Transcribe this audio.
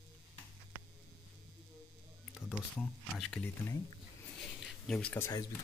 तो दोस्तों आज के लिए इतना ही। जब इसका साइज़ भी।